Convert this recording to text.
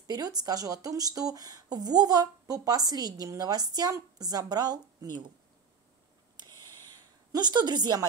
Вперед скажу о том, что Вова по последним новостям забрал Милу. Ну что, друзья мои,